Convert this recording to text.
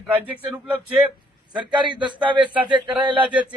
Transaction ઉપલબ્ધ છે. સરકારી દસ્તાવેજ સાથે કરાયેલા જે.